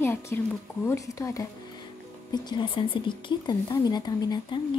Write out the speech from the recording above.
Di akhir buku di situ ada penjelasan sedikit tentang binatang-binatangnya.